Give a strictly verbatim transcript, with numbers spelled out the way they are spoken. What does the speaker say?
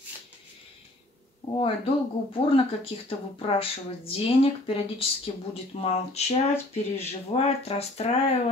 Ой, долго, упорно каких-то выпрашивать денег, периодически будет молчать, переживать, расстраиваться.